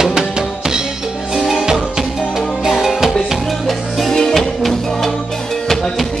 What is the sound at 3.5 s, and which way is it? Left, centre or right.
Music, centre.